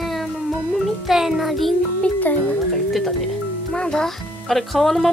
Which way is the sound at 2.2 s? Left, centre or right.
Left.